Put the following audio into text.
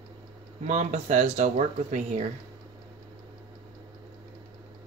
Come on, Bethesda, work with me here.